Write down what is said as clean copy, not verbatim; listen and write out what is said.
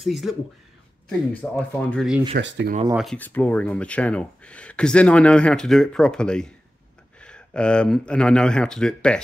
These little things that I find really interesting and I like exploring on the channel, because then I know how to do it properly, and I know how to do it best.